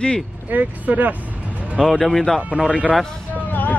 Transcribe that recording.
Exodus. Oh, dia minta penawaran keras.